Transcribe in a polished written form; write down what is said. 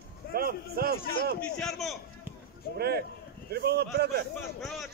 Сам, сам, сам! Ти си, Армо! Добре, дрибъл напред, бе! Пас, пас, браво!